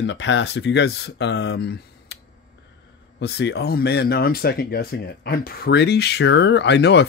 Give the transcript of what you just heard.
In the past, if you guys, let's see. Oh man, now I'm second guessing it. I'm pretty sure I know a